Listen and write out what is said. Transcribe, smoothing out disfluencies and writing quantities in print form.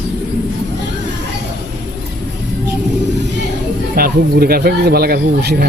Curfew ঘুরে curfew দিতে ভালো, কার্ফু বসে।